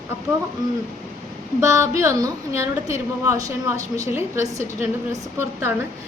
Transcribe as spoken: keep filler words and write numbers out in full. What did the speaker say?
അപ്പോൾ ബാബി വന്നു. ഞാനിവിടെ തിരുമ്പ വാഷ് ചെയ്യാൻ വാഷിംഗ് മെഷീനിൽ ഡ്രസ്സ് ഇട്ടിട്ടുണ്ട്. ഡ്രസ്സ് പുറത്താണ്.